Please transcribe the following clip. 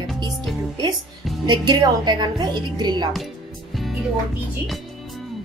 పీస్కి to piece దగ్గరగా ఉంటే కనుక ఇది గ్రిల్ లాక్. ఇది ఓటీజీ.